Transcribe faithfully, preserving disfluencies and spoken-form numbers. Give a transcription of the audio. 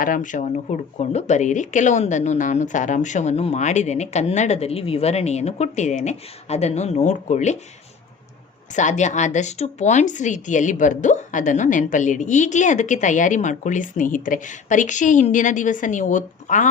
ಸಾರಾಂಶವನ್ನು ಹುಡ್ಕೊಂಡು ಬರೆಯಿರಿ. ಕೆಲವೊಂದನ್ನು ನಾನು ಸಾರಾಂಶವನ್ನು ಮಾಡಿದ್ದೇನೆ, ಕನ್ನಡದಲ್ಲಿ ವಿವರಣೆಯನ್ನು ಕೊಟ್ಟಿದ್ದೇನೆ, ಅದನ್ನು ನೋಡಿಕೊಳ್ಳಿ. ಸಾಧ್ಯ ಆದಷ್ಟು ಪಾಯಿಂಟ್ಸ್ ರೀತಿಯಲ್ಲಿ ಬರೆದು ಅದನ್ನು ನೆನಪಲ್ಲಿಡಿ. ಈಗಲೇ ಅದಕ್ಕೆ ತಯಾರಿ ಮಾಡ್ಕೊಳ್ಳಿ ಸ್ನೇಹಿತರೆ. ಪರೀಕ್ಷೆಯ ಹಿಂದಿನ ದಿವಸ ನೀವು ಓದ್ ಆ.